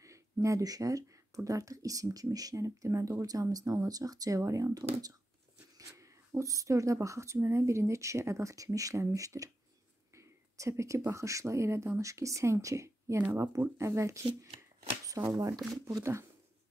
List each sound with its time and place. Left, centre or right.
0.0 s speech: right
5.8 s speech: right
15.0 s speech: right
16.0 s speech: right